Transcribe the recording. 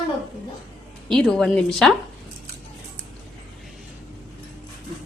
ಇರು ಒಂದು ನಿಮಿಷ.